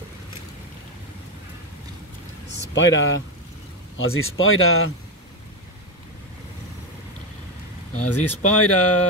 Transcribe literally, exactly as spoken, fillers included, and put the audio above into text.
Spider. Aussie spider. Aussie spider.